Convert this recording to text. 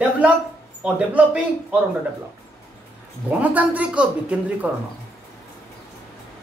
Developed or developing or underdeveloped. ଗଣତାନ୍ତ୍ରିକ ବିକେନ୍ଦ୍ରୀକରଣ।